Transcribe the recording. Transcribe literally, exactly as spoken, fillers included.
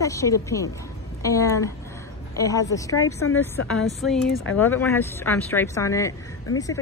That shade of pink. And it has the stripes on the uh, sleeves. I love it when it has um, stripes on it. Let me see if I